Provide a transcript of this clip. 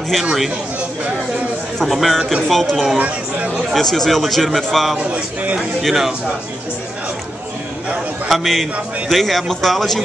Henry from American folklore is his illegitimate father, you know. I mean, they have mythology.